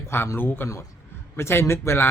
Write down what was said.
ความรู้กันหมด ไม่ใช่นึกเวลา